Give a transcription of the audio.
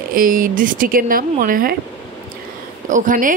এই ডিস্ট্রিক্টের নাম মনে হয়। ওখানে।